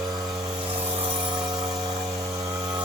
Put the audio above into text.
(no speech)